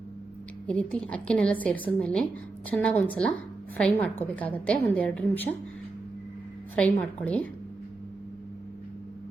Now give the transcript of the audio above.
ಈ ರೀತಿ ಅಕ್ಕಿನೆಲ್ಲ ಸೇರಿಸಿದ ಮೇಲೆ ಚೆನ್ನಾಗಿ ಒಂದು ಸಲ ಫ್ರೈ ಮಾಡ್ಕೋಬೇಕಾಗತ್ತೆ. ಒಂದೆರಡು ನಿಮಿಷ ಫ್ರೈ ಮಾಡ್ಕೊಳ್ಳಿ.